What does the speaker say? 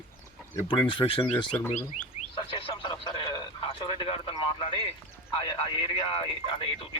ఎప్పుడు ఇన్స్పెక్షన్ చేస్తారు మీరు? సార్, చేస్తాం సార్. ఒకసారి అశోక్ రెడ్డి గారితో మాట్లాడి ఆ ఏరియా అంటే ఇటు.